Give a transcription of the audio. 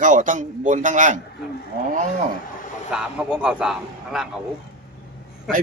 เข้าทั้งบนทั้งล่าง อ๋อ เข้าสาม ข้างบนเข้าสาม ข้างล่างเข้าหก